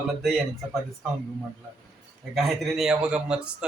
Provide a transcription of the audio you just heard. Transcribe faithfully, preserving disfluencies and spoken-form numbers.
दही आणि चपातीच खाऊन घेऊ म्हटलं. तर गायत्रीने या बघा मस्त.